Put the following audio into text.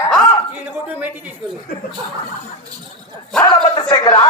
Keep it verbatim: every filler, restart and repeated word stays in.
ఈయన కొట్టు మెట్టి తీసుకుని. మంత్రి శేఖర.